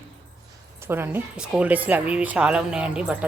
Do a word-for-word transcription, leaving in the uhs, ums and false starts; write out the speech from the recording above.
చూడండి, స్కూల్ డ్రెస్సులు అవి ఇవి చాలా ఉన్నాయండి బట్టలు.